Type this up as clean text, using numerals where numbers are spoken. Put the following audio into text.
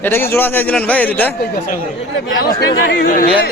এটা কি জোড়া চাইছিলেন ভাই? এই দুটা?